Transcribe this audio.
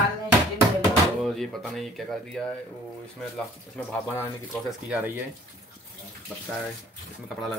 और ये पता नहीं क्या कर दिया है वो, इसमें भाप बनाने की प्रोसेस की जा रही है, लगता है इसमें कपड़ा लगा।